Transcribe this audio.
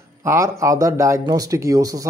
Are other diagnostic uses